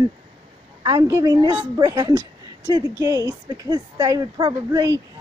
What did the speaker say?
I'm giving this bread to the geese because they would probably